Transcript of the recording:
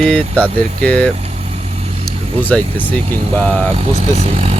তাদেরকে বুঝাইতেছি কিংবা খুঁজতেছি।